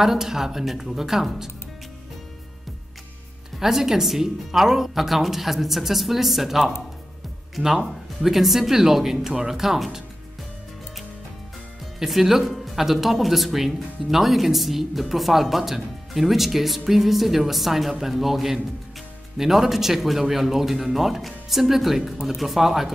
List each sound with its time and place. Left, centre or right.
0.0 s speech: centre
3.5 s speech: centre
12.0 s speech: centre